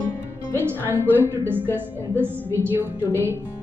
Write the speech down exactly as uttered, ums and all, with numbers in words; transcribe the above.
Which I am going to discuss in this video today.